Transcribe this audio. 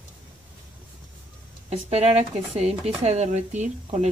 Esperar a que se empiece a derretir con el